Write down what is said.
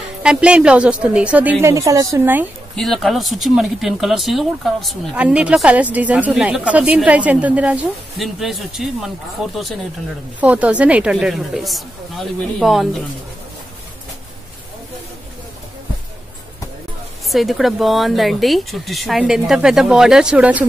And plain blouse వస్తుంది. So దీంట్లో ఎన్ని కలర్స్ ఉన్నాయి? దీనిలో కలర్స్ వచ్చి మనకి 10 కలర్స్, ఇది కూడా కలర్స్ ఉన్నాయి. అన్నిట్లో కలర్స్ డిజైన్స్ ఉన్నాయి. సో దీని ప్రైస్ ఎంత ఉంది రాజు? దీని ప్రైస్ వచ్చి మనకి 4800 ఉంది. 4800 రూపీస్. 4800. బాగుంది. సో ఇది కూడా బాగుందండి. అండ్ ఎంత పెద్ద బార్డర్ చూడొచ్చు.